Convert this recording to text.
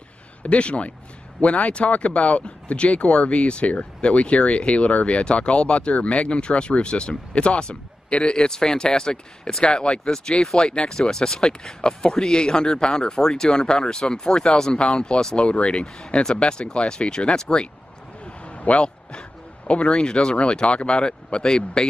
Additionally, when I talk about the Jayco RVs here that we carry at Haylett RV, I talk all about their Magnum Truss roof system. It's awesome. It's fantastic. It's got like this J-Flight next to us. It's like a 4,800 pounder, 4,200 pounder, some 4,000 pound plus load rating. And it's a best in class feature, and that's great. Well, Open Range doesn't really talk about it, but they